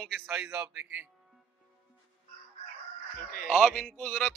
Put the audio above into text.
के साइज आप देखें, आप इनको ज़रा।